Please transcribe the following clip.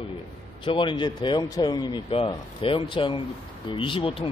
저건 이제 대형차용이니까 대형차용 그 25톤.